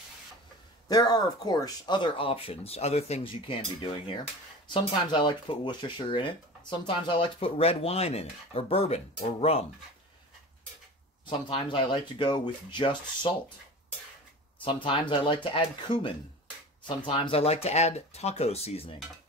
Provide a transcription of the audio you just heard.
There are, of course, other options, other things you can be doing here. Sometimes I like to put Worcestershire in it. Sometimes I like to put red wine in it, or bourbon, or rum. Sometimes I like to go with just salt. Sometimes I like to add cumin. Sometimes I like to add taco seasoning.